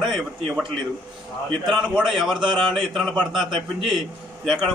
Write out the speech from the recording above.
ఇవ్వట్లేదు. ఇత్తనాలు కూడా ఎవరి ద్వారా ఇత్తనాలు పడుతున్నారు తప్పించి ఎక్కడ.